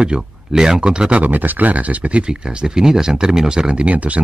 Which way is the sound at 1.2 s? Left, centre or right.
Right.